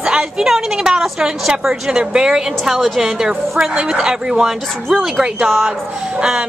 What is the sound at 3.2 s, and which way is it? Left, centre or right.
A woman's voice, centre.